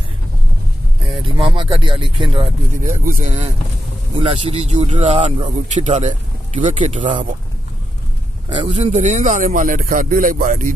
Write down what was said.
အဲဒီမှာမှကတ္တရာလေးခင်းထားတာတွေ့သေးတယ်။အခုဆိုရင်မူလာရှိတီကျိုတရားအခုဖြစ်ထားတဲ့ဒီဘက်ခေတ်တရားပေါ့။ဦးစင်းသတင်းစာထဲမှာလည်းတခါတွေ့လိုက်ပါတယ်။ ဒီ